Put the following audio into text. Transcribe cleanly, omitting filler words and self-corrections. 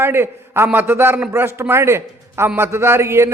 ಮಾಡಿ ಆ ಮತದಾರನ ಭ್ರಷ್ಟ ಮಾಡಿ ಆ ಮತದಾರಿಗೆ ಏನು.